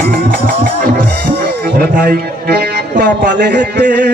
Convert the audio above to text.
ও তাই কপালেতে।